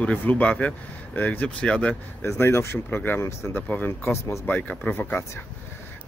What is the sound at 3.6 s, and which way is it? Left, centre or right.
Speech, left.